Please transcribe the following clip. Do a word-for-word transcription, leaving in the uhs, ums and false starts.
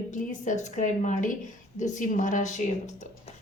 Please subscribe ಮಾಡಿ. ಇದು ಸಿಂಹರಾಶಿಯವ್ರದ್ದು.